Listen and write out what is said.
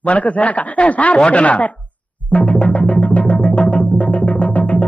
வணக்கம் சார். வணக்கம் சார். போட்டனா? சார்.